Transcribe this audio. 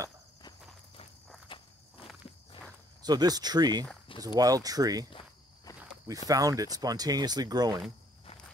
So this tree is a wild tree. We found it spontaneously growing.